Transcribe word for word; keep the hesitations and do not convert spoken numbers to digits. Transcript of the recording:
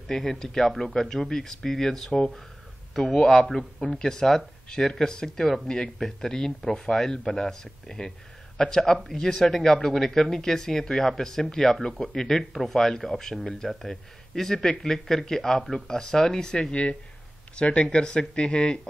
हैं, ठीक है। आप लोग का जो भी एक्सपीरियंस हो तो वो आप लोग उनके साथ शेयर कर सकते हैं और अपनी एक बेहतरीन प्रोफाइल बना सकते हैं। अच्छा, अब ये सेटिंग आप लोगों ने करनी कैसी है, तो यहाँ पे सिंपली आप लोग को एडिट प्रोफाइल का ऑप्शन मिल जाता है। इसी पे क्लिक करके आप लोग आसानी से ये सेटिंग कर सकते हैं।